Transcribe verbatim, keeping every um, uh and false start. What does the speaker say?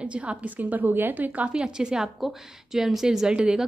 आपकी स्किन पर हो गया है, तो ये काफ़ी अच्छे से आपको जो है उनसे रिजल्ट देगा।